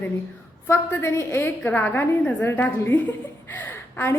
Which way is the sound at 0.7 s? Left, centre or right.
Left.